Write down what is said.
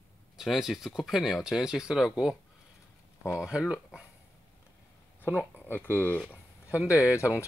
제네시스 쿠페네요. 제네시스라고 헬로 선호 그 현대 자동차.